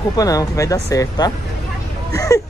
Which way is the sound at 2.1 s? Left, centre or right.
Centre.